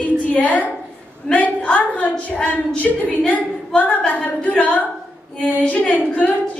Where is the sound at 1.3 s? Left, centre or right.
Left.